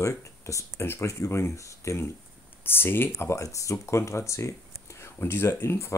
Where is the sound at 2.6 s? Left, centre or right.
Left.